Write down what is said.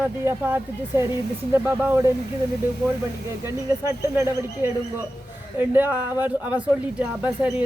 பார்த்துட்டு சரி இந்த சின்ன பாபாவோட நிற்குதுன்னு கால் பண்ணி கேட்க, நீங்கள் சட்ட நடவடிக்கை எடுங்கோ என்று அவ சொல்லிட்டு. அப்போ சரி.